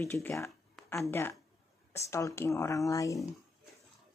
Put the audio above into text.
Juga ada stalking orang lain.